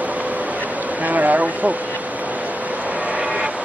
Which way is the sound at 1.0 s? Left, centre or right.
Right.